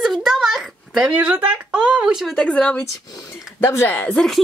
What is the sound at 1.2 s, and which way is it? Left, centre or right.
A woman's voice, centre.